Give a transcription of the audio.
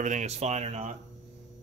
Everything is fine or not.